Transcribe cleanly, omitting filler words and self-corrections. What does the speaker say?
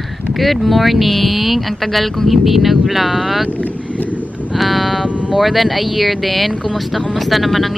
Good morning! Ang tagal kong hindi nag-vlog. More than a year din. Kumusta naman ang